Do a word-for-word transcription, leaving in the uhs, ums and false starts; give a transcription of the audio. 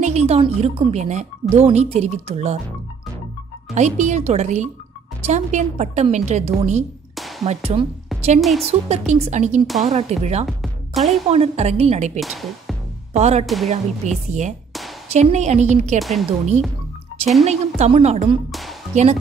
சென்னையில்தான் இருக்கும் என தோனி தெரிவித்துள்ளார். ஐபிஎல் தொடரில் சாம்பியன் பட்டம் வென்ற தோனி மற்றும் சென்னை சூப்பர் கிங்ஸ் அணியின் பாராட்டு விழா கலைவாணர் அரங்கில் நடைபெற்றது. பாராட்டு விழாவில் பேசிய சென்னை அணியின் கேப்டன் தோனி, சென்னையும் தமிழ்நாடும் எனக்கு